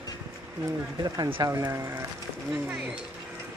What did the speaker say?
นี่พิพิธภัณฑ์ชาวนา